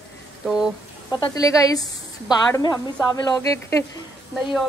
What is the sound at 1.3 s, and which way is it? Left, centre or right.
A woman's voice, centre.